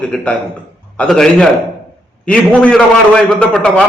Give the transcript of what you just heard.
കിട്ടാനുണ്ട്. അത് കഴിഞ്ഞാൽ ഈ ഭൂമി ഇടപാടുമായി ബന്ധപ്പെട്ട.